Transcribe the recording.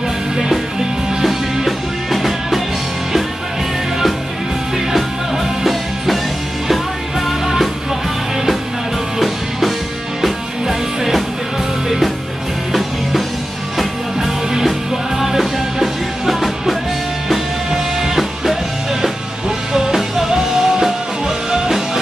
阮的人生是会几兄弟，行过路一直拢无放弃找。阿里巴巴，我的门仔拢无开过，人生在世著得简单一个机会，是我头面，我欲吃到100过。